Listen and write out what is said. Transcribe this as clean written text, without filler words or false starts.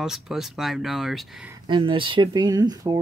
plus $5. And the shipping for